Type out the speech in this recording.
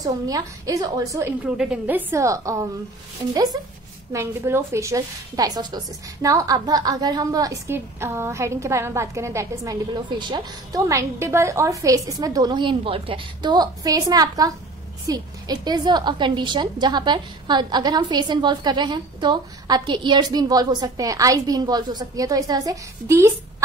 Is also included in this mandibulofacial dysostosis. Now अब अगर हम इसकी हेडिंग के बारे में बात करें, that is mandibulofacial, तो मैंडिबल और फेस इसमें दोनों ही इन्वॉल्व है। तो फेस में आपका see it is a condition जहां पर अगर हम फेस इन्वॉल्व कर रहे हैं तो आपके ईयर्स भी इन्वॉल्व हो सकते हैं, आईज भी इन्वॉल्व हो सकती है। तो इस तरह से दीज